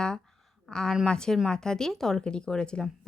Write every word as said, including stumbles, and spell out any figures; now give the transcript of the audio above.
আর মাছের মাথা দিয়ে তরকারি করেছিলাম।